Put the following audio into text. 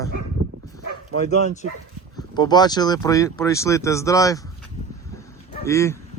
Майданчик. Побачили, пройшли тест-драйв і.